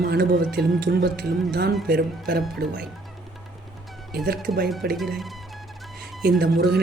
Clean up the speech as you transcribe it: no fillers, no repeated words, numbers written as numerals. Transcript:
அனுபவத்திலும் துன்பத்திலும் தான் பெறப்படுவாய். எதற்கு பயப்படுகிறாய்? இந்த முருகன்.